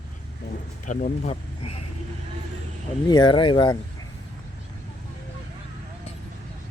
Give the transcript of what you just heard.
ถนนครับ มันมีอะไรบ้าง